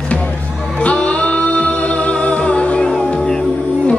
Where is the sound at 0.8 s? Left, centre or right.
Left.